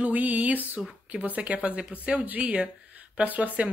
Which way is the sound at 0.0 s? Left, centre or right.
Right.